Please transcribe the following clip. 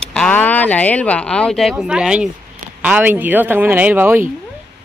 Ah, la Elba. Ah, hoy está de cumpleaños. Ah, 22 está comiendo la Elba hoy.